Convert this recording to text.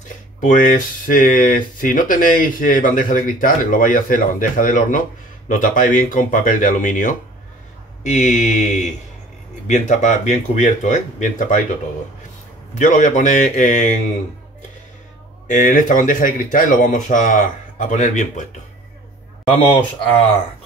Pues si no tenéis bandeja de cristal, lo vais a hacer en la bandeja del horno, lo tapáis bien con papel de aluminio y bien tapado, bien cubierto, ¿eh? Bien tapadito todo. Yo lo voy a poner en esta bandeja de cristal y lo vamos a poner bien puesto. Vamos a